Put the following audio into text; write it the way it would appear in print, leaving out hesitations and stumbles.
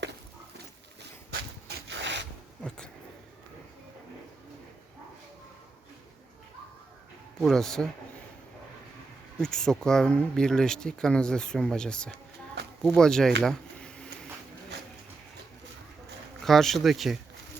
Bakın. Burası 3 sokağın birleştiği kanalizasyon bacası. Bu bacayla karşıdaki